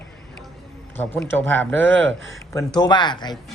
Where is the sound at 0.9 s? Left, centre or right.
Centre.